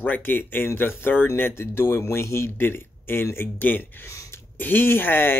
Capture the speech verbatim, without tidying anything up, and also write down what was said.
Record and the third net to do it when he did it. And again, he had.